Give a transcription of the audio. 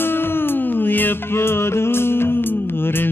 எப்போதும்.